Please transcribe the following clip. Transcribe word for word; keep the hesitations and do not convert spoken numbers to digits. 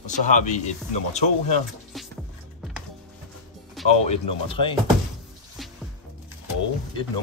Og så har vi et nummer to her. Og et nummer tre. Og et nummer.